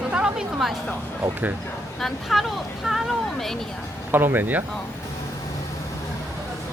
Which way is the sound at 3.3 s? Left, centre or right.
Centre.